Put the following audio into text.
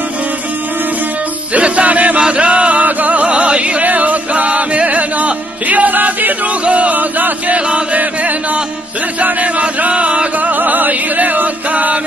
Srca nema draga ile od kamena, ti odlazi drugo za cijela vremena. Srca nema draga ile od kamena.